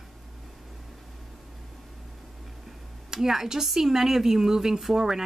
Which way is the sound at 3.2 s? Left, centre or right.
Centre.